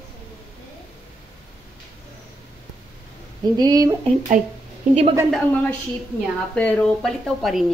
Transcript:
Hindi maganda ang mga shape niya, pero palitaw pa rin.